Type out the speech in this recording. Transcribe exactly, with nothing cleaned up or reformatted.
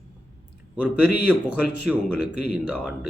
ஒரு பெரிய புகழ்ச்சி உங்களுக்கு இந்த ஆண்டு.